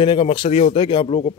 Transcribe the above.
देने का मकसद ये होता है कि आप लोगों को।